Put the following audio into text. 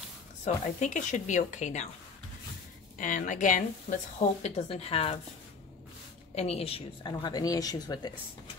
So I think it should be okay now. And again, let's hope it doesn't have any issues. I don't have any issues with this.